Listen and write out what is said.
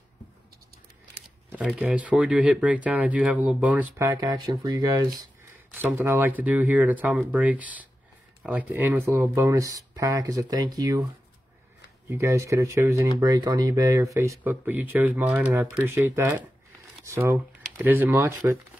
Alright guys, before we do a hit breakdown, I do have a little bonus pack action for you guys. Something I like to do here at Atomic Breaks. I like to end with a little bonus pack as a thank you. You guys could have chose any break on eBay or Facebook, but you chose mine, and I appreciate that. So it isn't much, but